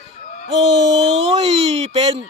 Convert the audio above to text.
โอ้ย เป็น